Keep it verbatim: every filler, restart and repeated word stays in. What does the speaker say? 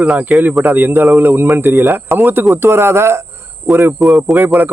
நான் கேள்விப்பட்டேன். அது எந்த அளவில் உண்மைன்னு தெரியல. சமூகத்துக்கு ஒத்து வராத ஒரு பு- புகைப்பழக்க.